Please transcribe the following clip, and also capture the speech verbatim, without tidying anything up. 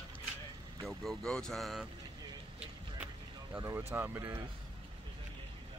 Go, go, go time. Y'all know what time it is.